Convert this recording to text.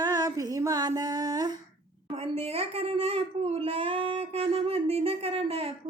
अभिमान. मंदी ग करणा फुला काना मंदी न करणा.